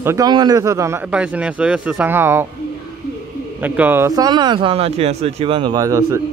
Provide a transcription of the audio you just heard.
我刚刚列车长呢，110年12月13号，那个327点47分的发车是。